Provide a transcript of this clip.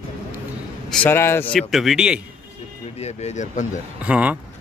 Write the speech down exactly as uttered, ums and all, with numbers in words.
Sir, આ Swift VDI? Swift VDI બે હજાર પંદર. હા.